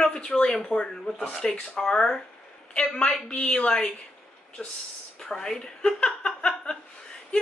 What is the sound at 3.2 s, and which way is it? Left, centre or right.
A woman's voice, left.